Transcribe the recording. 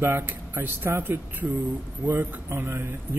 Back, I started to work on a new